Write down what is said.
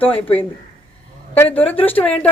అయిపోయింది. కానీ దురదృష్టం ఏంటంటే